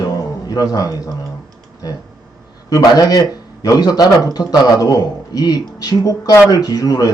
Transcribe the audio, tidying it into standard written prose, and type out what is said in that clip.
이런 상황에서는. 네. 그리고 만약에 여기서 따라 붙었다가도 이 신고가를 기준으로.